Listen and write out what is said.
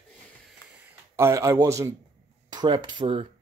I wasn't prepped for